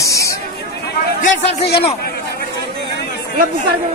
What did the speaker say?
Gate sir, কেন?